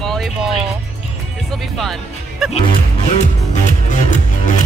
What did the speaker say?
Volleyball. This will be fun.